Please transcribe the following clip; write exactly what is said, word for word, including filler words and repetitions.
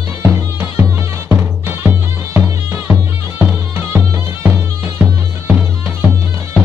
(no speech)